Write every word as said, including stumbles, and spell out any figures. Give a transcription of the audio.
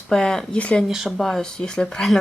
Если я не ошибаюсь, если я правильно.